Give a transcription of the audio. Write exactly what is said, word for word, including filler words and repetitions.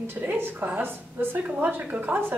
In today's class, the psychological concept.